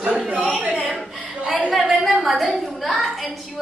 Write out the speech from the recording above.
To paint them. And when my mother knew na, and she